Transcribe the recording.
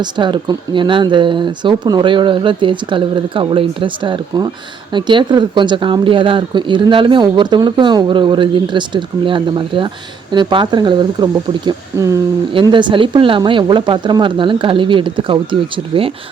இன்ட்ரெஸ்ட்டாக இருக்கும். ஏன்னா அந்த சோப்பு நுரையோட தேய்ச்சி கழுவுறதுக்கு அவ்வளோ இன்ட்ரெஸ்ட்டாக இருக்கும். கேட்குறதுக்கு கொஞ்சம் காமெடியாக தான் இருக்கும். இருந்தாலுமே ஒவ்வொருத்தவங்களுக்கும் ஒரு ஒரு இன்ட்ரெஸ்ட் இருக்கும் இல்லையா? அந்த மாதிரி தான் எனக்கு பாத்திரம் கழுவுறதுக்கு ரொம்ப பிடிக்கும். எந்த சலிப்பும் இல்லாமல் எவ்வளோ பாத்திரமாக இருந்தாலும் கழுவி எடுத்து கவுத்தி வச்சுருவேன்.